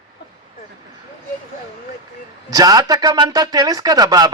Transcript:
జాతకం అంతా తెలుసు కదా బాబా.